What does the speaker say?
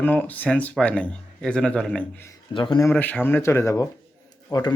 কোনো সেন্স পায় নাই, এই জন্য জ্বলে নাই। যখনই আমরা সামনে চলে যাব, অটোমেটিক।